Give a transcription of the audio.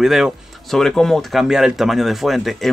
Video sobre cómo cambiar el tamaño de fuente en